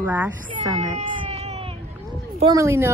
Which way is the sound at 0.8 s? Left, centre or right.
Right.